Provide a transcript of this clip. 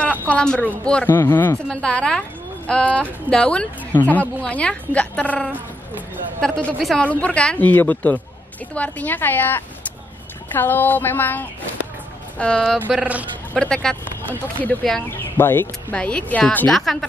Kolam berlumpur. Sementara daun sama bunganya nggak tertutupi sama lumpur kan? Iya betul. Itu artinya kayak kalau memang bertekad untuk hidup yang baik, baik ya nggak akan.